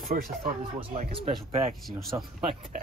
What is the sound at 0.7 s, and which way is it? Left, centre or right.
Speech, centre.